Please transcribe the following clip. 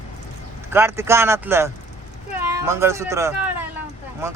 काढते कानातलं मंगळसूत्र. काढायला होता. मग.